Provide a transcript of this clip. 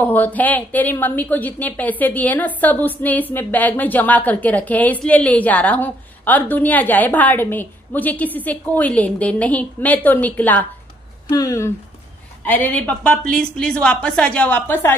बहुत है, तेरी मम्मी को जितने पैसे दिए ना सब उसने इसमें बैग में जमा करके रखे हैं, इसलिए ले जा रहा हूँ। और दुनिया जाए भाड़ में, मुझे किसी से कोई लेन देन नहीं, मैं तो निकला। अरे रे पप्पा प्लीज प्लीज वापस आ जाओ, वापस आ।